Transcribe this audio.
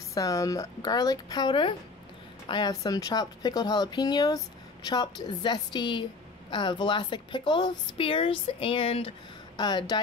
Some garlic powder. I have some chopped pickled jalapenos, chopped zesty Vlasic pickle spears, and